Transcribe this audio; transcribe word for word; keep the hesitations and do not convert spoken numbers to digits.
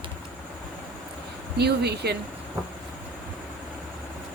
New vision.